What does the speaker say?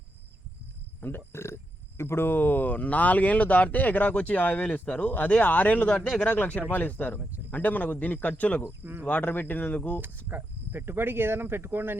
అంటే ఇప్పుడు 4 ఏళ్ళు దాటితే ఎకరాకు వచ్చి 50,000 ఇస్తారు. అదే 6 ఏళ్ళు దాటితే ఎకరాకు 1,00,000 రూపాయలు ఇస్తారు. అంటే మనకు దీని ఖర్చులకు వాటర్ పెట్టినందుకు పెట్టుబడికి ఏదైనా పెట్టుకోండి.